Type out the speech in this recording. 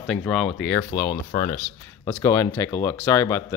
Something's wrong with the airflow in the furnace. Let's go ahead and take a look. Sorry about